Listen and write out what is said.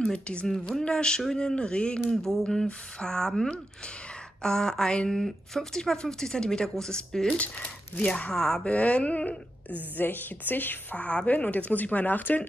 Mit diesen wunderschönen Regenbogenfarben. Ein 50 mal 50 Zentimeter großes Bild. Wir haben 60 Farben und jetzt muss ich mal nachzählen.